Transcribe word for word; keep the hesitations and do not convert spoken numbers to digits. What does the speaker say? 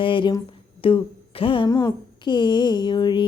വരും ദുഃഖമൊക്കെയൊഴി.